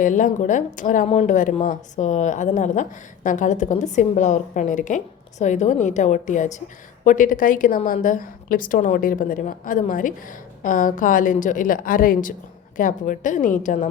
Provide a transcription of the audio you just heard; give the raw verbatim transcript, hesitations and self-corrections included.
எல்லாம் கூட ஒரு அமௌண்ட் வருமா? ஸோ அதனால தான் நான் கழுத்துக்கு வந்து சிம்பிளாக ஒர்க் பண்ணியிருக்கேன். ஸோ இதுவும் நீட்டாக ஒட்டியாச்சு. ஒட்டிட்டு கைக்கு நம்ம அந்த கிளிப் ஸ்டோனை ஒட்டியிருப்போம் தெரியுமா, அது மாதிரி கால் இன்ச்சோ இல்லை அரை இன்ச்சு கேப் விட்டு நீட்டாக நம்ம.